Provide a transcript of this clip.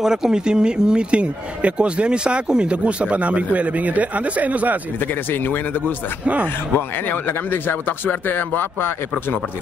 Ora ku mi tin mi tin e kos den mi saku, mi ta gusta pa nan bin ku el bin. Antes ei nos hasi. Mi ta kere esei nué no ta gusta. No. Bon, anyhow, laga mi deseá bo tok suerte, Bob, pa e próksimo partido.